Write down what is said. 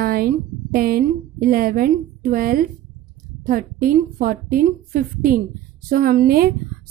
9, 10, 11, 12, 13, 14, 15। सो हमने